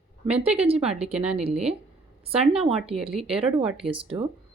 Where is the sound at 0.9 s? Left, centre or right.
Right.